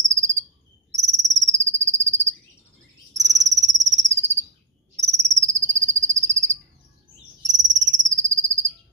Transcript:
(no speech)